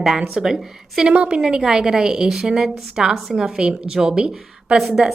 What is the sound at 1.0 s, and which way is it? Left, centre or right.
Speech, right.